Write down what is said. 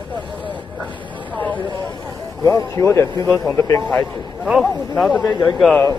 主要起火点听说从这边开始，然后这边有一个。